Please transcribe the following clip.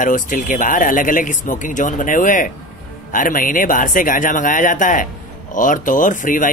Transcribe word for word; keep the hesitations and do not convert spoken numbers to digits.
हर hostel के बाहर अलग अलग स्मोकिंग जोन बने हुए हैं। हर महीने बाहर से गांजा मंगाया जाता है और तो और फ्री।